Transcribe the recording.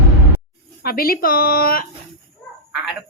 Pabili po. Ano?